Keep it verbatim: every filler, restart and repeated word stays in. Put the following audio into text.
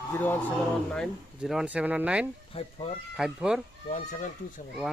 Zero one seven one nine Zero one seven one nine five four five four one seven two seven. One.